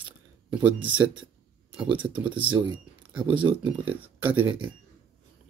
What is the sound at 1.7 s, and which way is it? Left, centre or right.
Speech, centre.